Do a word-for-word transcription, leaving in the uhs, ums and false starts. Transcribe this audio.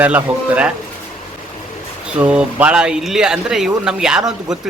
ಎಲ್ಲ ಹೋಗ್ತಾರೆ. ಸೊ ಭಾಳ ಇಲ್ಲಿ ಅಂದರೆ ಇವ್ರು ನಮ್ಗೆ ಯಾರು ಅಂತ ಗೊತ್ತಿಲ್ಲ.